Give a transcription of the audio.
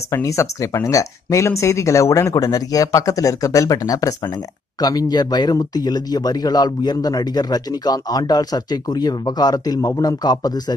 பண்ணி சப்ஸ்கிரைப் பண்ணுங்க. மேலும் செய்திகளை உடனுக்குடன் அறிய பக்கத்துல இருக்க பெல் பட்டனை பிரஸ் பண்ணுங்க. கவிஞர் வைரமுத்து எழுதிய வரிகளால் உயர்ந்த நடிகர் ரஜினிகாந்த் ஆண்டாள் சர்ச்சைக்குரிய விவகாரத்தில் மவுனம் காப்பது.